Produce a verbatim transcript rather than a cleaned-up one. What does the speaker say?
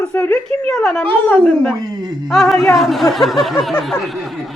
Söylüyor, kim yalan anlamadım ben. Aha yandı.